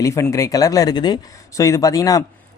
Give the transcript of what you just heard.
Elephant grey கலரில் இருக்குது. So இது பார்த்தீங்கன்னா